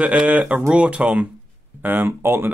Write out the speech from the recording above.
A Rotom alternate